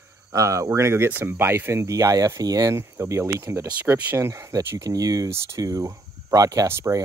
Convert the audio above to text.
We're gonna go get some Bifen, Bifen. There'll be a link in the description that you can use to broadcast spray